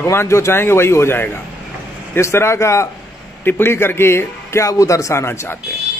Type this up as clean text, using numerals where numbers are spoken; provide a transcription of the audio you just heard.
भगवान जो चाहेंगे वही हो जाएगा। इस तरह का टिप्पणी करके क्या वो दर्शाना चाहते हैं?